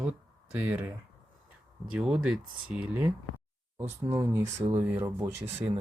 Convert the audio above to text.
4. Діоди цілі. Основні силові робочі.